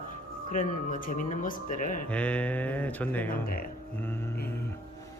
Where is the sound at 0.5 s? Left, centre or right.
Left.